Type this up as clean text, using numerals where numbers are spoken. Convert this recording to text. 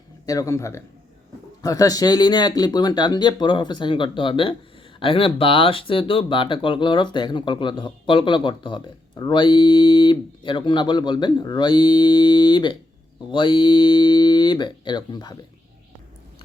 এরকমভাবে। অর্থাৎ সেই লাইনে এক আলিফ পরিমাণ টান দিয়ে পরের হরফটা সাকিন করতে হবে। আর এখানে বা আসছে তো বাটা কলকলা হরফ, তাই এখানে কলকলা করতে হবে। রইব এরকম না বলে বলবেন রইবে, গইবে, এরকমভাবে।